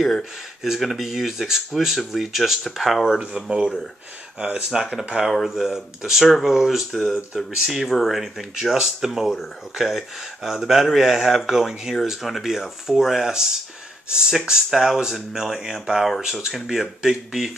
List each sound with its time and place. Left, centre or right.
0.6 s speech: centre
3.2 s speech: centre
4.6 s speech: centre